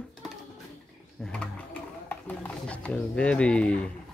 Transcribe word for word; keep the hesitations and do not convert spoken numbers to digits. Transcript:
Strawberry.